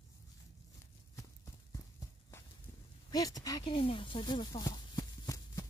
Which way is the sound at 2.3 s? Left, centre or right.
Centre.